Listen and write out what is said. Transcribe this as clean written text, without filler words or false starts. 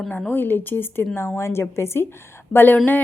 ఉన్నాను ఈ లిచీస్ తిందాము అని చెప్పేసి. భలే ఉన్నాయి.